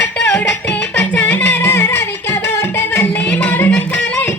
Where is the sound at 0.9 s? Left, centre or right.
Left.